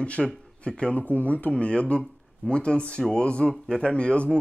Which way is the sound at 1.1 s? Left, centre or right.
Left.